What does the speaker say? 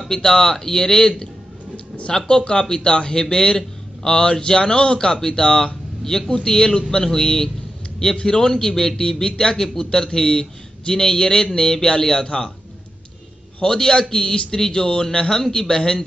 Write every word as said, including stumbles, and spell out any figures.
पिता येरेद, साको का पिता हेबेर और जानोह का पिता यकूतीएल उत्पन्न हुई। ये फिरौन की बेटी बीत्या के पुत्र थे, जिन्हें येरेद ने ब्याह लिया था। होदिया की स्त्री जो नहम की बहन।